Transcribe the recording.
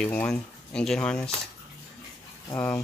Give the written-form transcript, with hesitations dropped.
One engine harness.